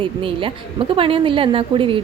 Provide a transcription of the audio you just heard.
ഇരുന്നില്ല. നമുക്ക് പണിയൊന്നുമില്ല, എന്നാൽ കൂടി.